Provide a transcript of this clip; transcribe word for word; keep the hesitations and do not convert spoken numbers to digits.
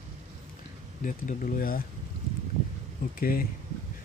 Dia tidur dulu ya. Oke.